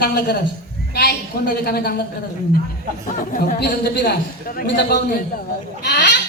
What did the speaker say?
चांगलं करस. काय? कोणता बी कामे चांगलं करस म्हणून. हो, पिरस ते पिरास मी तर पाहुणे. हा?